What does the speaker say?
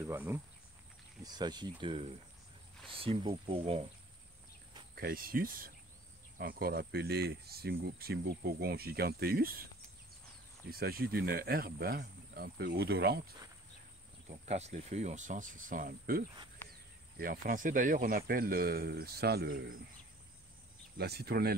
Devant nous, il s'agit de Cymbopogon caesius, encore appelé Cymbopogon giganteus. Il s'agit d'une herbe un peu odorante. Quand on casse les feuilles, on sent, ça sent un peu. Et en français d'ailleurs, on appelle ça la citronnelle.